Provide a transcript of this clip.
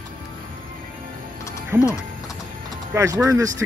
Come on. Guys, we're in this together.